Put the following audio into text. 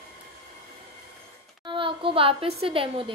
हम आपको वापस से डेमो दें।